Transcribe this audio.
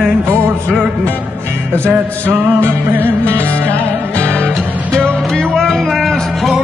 Thing for certain is that sun up in the sky. There'll be one last.